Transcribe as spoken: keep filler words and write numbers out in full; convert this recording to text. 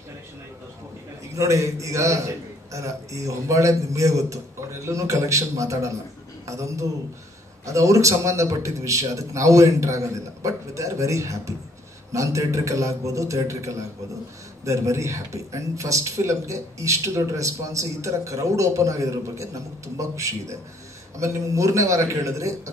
Collection ಆಯ್ತು, ಅಷ್ಟು ಕೋಟಿ. ಈಗ ನೋಡಿ, ಈಗ ಅಲ್ಲ, ಈ ಹೊಂಬಾಳೆ ನಿಮಗೆ ಗೊತ್ತು, ಅವರೆಲ್ಲೂ ಕಲೆಕ್ಷನ್ ಮಾತಾಡಲ್ಲ. ಅದೊಂದು ಅದು ಅವ್ರಿಗೆ ಸಂಬಂಧಪಟ್ಟಿದ್ದ ವಿಷಯ, ಅದಕ್ಕೆ ನಾವು ಎಂಟ್ರ್ ಆಗೋದಿಲ್ಲ. But they are very happy. Non theatrical ಆಗ್ಬೋದು, ಥಿಯೇಟ್ರಿಕಲ್ ಆಗ್ಬೋದು, they are very happy. And first ಫಿಲಮ್ಗೆ ಇಷ್ಟು ದೊಡ್ಡ ರೆಸ್ಪಾನ್ಸ್, ಈ ಥರ ಕ್ರೌಡ್ ಓಪನ್ ಆಗಿದ್ರ ಬಗ್ಗೆ ನಮಗೆ ತುಂಬ ಖುಷಿ ಇದೆ. ಆಮೇಲೆ ನಿಮ್ಗೆ ಮೂರನೇ ವಾರ ಕೇಳಿದ್ರಿ.